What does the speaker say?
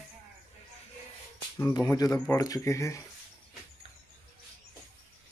बहुत ज़्यादा बढ़ चुके हैं।